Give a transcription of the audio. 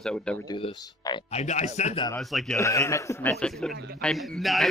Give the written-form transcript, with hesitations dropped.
I would never do this. I said that. I was like, yeah. Not.